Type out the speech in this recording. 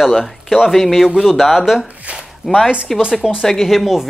Que ela vem meio grudada, mas que você consegue remover.